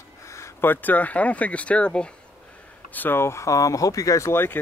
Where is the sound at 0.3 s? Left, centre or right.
Left.